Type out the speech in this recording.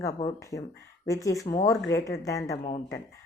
About him, which is more greater than the mountain.